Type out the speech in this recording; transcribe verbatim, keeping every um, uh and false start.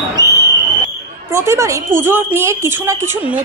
প্রতিবারই পুজো নিয়ে কিছু না কিছু।